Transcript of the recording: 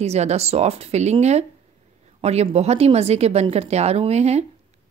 ही ज़्यादा soft filling है और ये बहुत ही मज़े के बनकर तैयार हुए हैं।